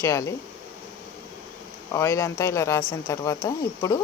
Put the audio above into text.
చేయాలి. ఆయిల్ అంతా ఇలా రాసిన తర్వాత ఇప్పుడు.